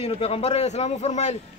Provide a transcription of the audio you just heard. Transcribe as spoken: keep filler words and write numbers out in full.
نو پیغمبر علیه السلام وفرمایل.